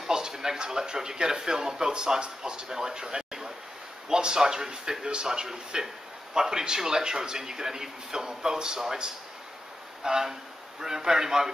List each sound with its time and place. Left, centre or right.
0.1 s a sound: right
0.7 s speech: centre
10.0 s speech: centre